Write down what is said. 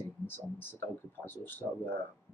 On Sudoku puzzles, so.